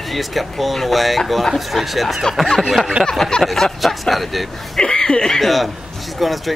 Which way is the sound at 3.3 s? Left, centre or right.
Left.